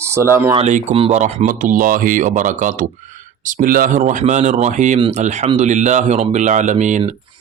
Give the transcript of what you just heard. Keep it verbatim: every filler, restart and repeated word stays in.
അസ്സലാമു അലൈക്കും വറഹ്മത്തുള്ളാഹി വബറകാത്തു. ബിസ്മില്ലാഹിർ റഹ്മാനിർ റഹീം. അൽഹംദുലില്ലാഹി റബ്ബിൽ ആലമീൻ.